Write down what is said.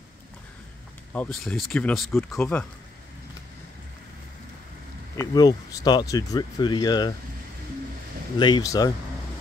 Obviously it's giving us good cover. It will start to drip through the leaves though.